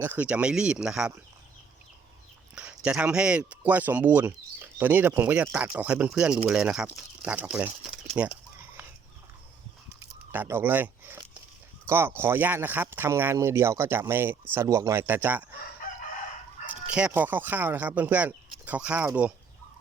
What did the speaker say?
ก็คือจะไม่รีบนะครับ จะทำให้กล้วยสมบูรณ์ ตัวนี้เดี๋ยวผมก็จะตัดออกให้เพื่อนๆดูเลยนะครับ ตัดออกเลย เนี่ย ตัดออกเลย ก็ขออนุญาตนะครับทำงานมือเดียวก็จะไม่สะดวกหน่อย แต่จะ แค่พอคร่าวๆนะครับ เพื่อนๆคร่าวๆดู